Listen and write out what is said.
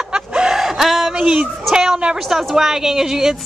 His tail never stops wagging. It's